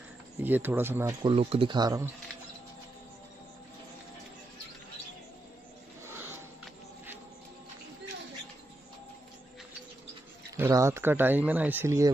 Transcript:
ये थोड़ा सा मैं आपको लुक दिखा रहा हूँ। रात का टाइम है ना, इसीलिए।